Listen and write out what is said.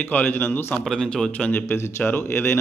College నందు సంప్రదించవచ్చు అని చెప్పేసి ఇచ్చారు. ఏదైనా.